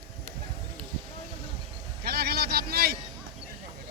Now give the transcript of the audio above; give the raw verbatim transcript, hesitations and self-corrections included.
খেলা খেলা, চাপ নাই।